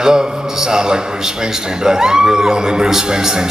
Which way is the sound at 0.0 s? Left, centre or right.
Right.